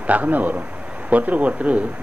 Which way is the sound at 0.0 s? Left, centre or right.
Right.